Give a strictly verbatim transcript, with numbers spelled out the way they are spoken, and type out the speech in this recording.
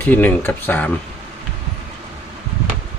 ที่หนึ่งกับสาม